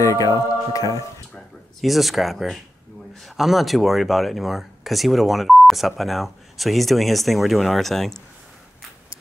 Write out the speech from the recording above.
There you go. Okay. He's a scrapper. I'm not too worried about it anymore because he would have wanted to us up by now. So he's doing his thing, we're doing our thing.